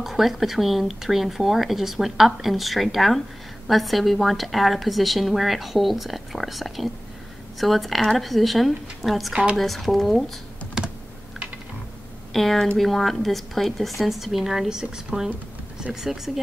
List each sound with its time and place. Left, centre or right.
0.0 s a woman's voice: centre
9.3 s speech: centre
9.6 s a woman's voice: centre
10.8 s computer keyboard: centre
12.3 s a woman's voice: centre